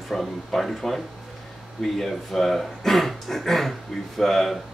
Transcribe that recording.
From Binder Twine. We have we've